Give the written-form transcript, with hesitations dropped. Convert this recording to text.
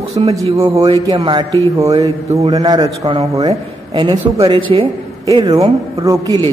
સૂક્ષ્મ જીવો હોય કે માટી હોય, ધૂળના રજકણો હોય, એને શું કરે છે? એ રોમ રોકી લે.